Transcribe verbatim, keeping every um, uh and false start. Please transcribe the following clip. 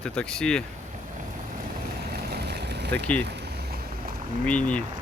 Таксі. Такий міні.